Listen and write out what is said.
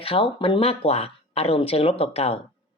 เขามันมากกว่าอารมณ์เชิงลบเก่าๆ